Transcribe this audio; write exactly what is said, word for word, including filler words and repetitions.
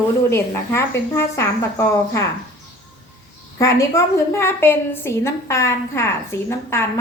ดูเด่นนะคะ เป็นผ้าสามตะกอค่ะ ค่ะนี่ก็พื้นผ้าเป็นสีน้ำตาลค่ะ สีน้ำตาล